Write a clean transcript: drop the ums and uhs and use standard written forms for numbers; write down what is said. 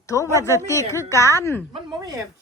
ถุงพลาสติกคือกัน มันบ่มี